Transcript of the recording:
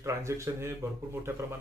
Transaction हे भरपूर मोठ्या प्रमाणात.